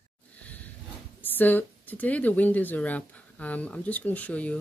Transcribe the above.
So today the windows are up. I'm just going to show you.